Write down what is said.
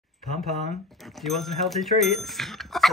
Pom Pom, do you want some healthy treats?